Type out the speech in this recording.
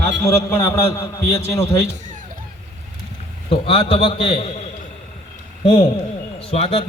ખાતમુહૂર્ત પણ આપણા પીએચસીનું થઈ. તો આ તબક્કે હું સ્વાગત.